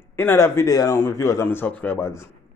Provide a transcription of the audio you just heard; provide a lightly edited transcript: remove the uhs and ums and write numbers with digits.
Inna dat video, yuh know, mi viewers and mi subscribers,